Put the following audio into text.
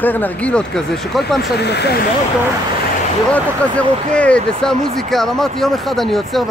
נרגילות כזה, שכל פעם שאני נוסע עם האוטו, אני רואה אותו כזה רוקד ושם מוזיקה, ואמרתי יום אחד אני עוצר.